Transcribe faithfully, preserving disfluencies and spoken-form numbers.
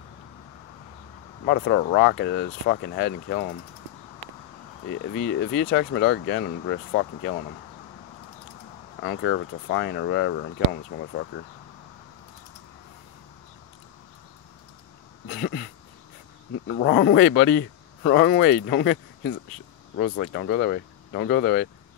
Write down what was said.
I'm about to throw a rock at his fucking head and kill him. If he, if he attacks my dog again, I'm just fucking killing him. I don't care if it's a fine or whatever. I'm killing this motherfucker. Wrong way, buddy. Wrong way. Don't. Rose is like, don't go that way. Don't go that way.